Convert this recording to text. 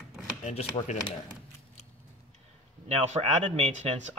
and just work it in there. Now for added maintenance,